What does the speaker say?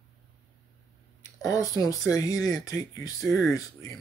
Arsonal said he didn't take you seriously.